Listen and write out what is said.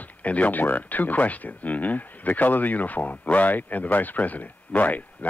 And there are two questions. Mm-hmm. The color of the uniform. Right. And the vice president. Right. Now,